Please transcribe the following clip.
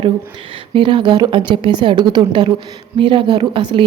మీరా గారు అని చెప్పేసి అడుగుతుంటారు. మీరా గారు అసలు.